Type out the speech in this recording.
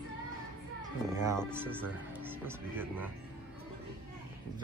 Anyhow, it says they're supposed to be getting the